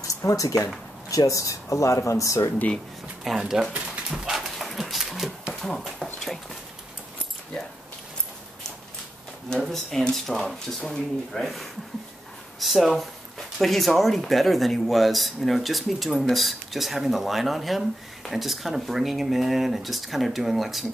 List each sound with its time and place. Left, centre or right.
0.0 s speech: left
3.3 s speech: centre
3.7 s dog: right
4.2 s dog: centre
5.5 s a sound: centre
6.1 s horse: centre
9.6 s speech: centre